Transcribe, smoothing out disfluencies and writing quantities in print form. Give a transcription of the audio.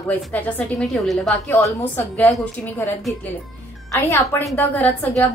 मागवायचं त्याच्यासाठी मी ठेवलेलं. बाकी ऑलमोस्ट सगळ्या गोष्टी मी घरात घेतलेल्या आहेत. आणि आपण एकदा घरात सगळ्या.